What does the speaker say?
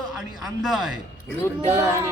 आणि अंध आहे. वृद्ध आणि.